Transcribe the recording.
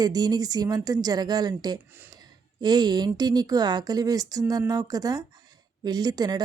దీనికి సీమంతం జరగాలంటే. ఏ ఏంటి నీకు ఆకలి వేస్తుందన్నావు కదా, వెళ్ళి తినడా.